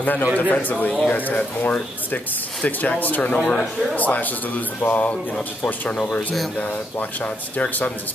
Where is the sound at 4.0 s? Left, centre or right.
Left.